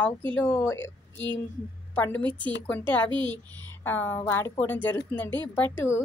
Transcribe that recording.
పావు కిలో ఈ పండుమిర్చి కొంటే అవి వాడిపోవడం జరుగుతుందండి. బట్.